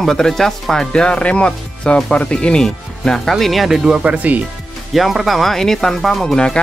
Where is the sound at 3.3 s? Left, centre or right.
Centre.